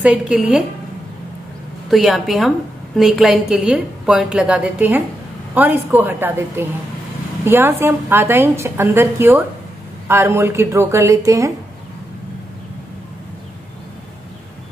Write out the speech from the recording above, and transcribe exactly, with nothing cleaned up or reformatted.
Side के लिए तो यहाँ पे हम नेक लाइन के लिए पॉइंट लगा देते हैं और इसको हटा देते हैं। यहाँ से हम आधा इंच अंदर की ओर आर्महोल की ड्रॉ कर लेते हैं।